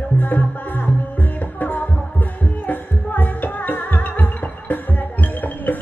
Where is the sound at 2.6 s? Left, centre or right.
Left.